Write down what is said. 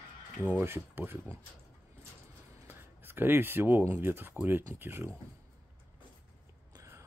Ему вообще пофигу. Скорее всего, он где-то в курятнике жил.